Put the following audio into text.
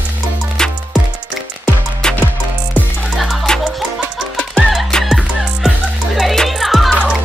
你鬧。